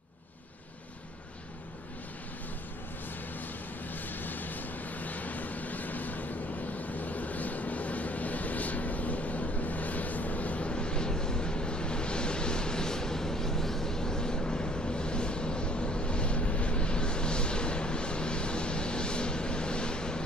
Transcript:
(no speech)